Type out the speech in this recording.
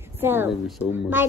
So, I love you so much.